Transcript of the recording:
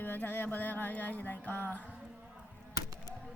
자기가 보내가게 하시나이까.